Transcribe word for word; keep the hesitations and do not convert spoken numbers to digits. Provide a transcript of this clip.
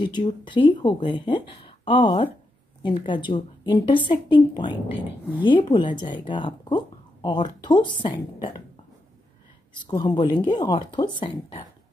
Three हो गए हैं और इनका जो इंटरसेक्टिंग पॉइंट है ये बोला जाएगा आपको ऑर्थोसेंटर। इसको हम बोलेंगे ऑर्थोसेंटर।